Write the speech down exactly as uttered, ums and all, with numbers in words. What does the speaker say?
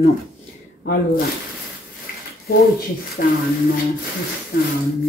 Allora, poi ci stanno, ci stanno.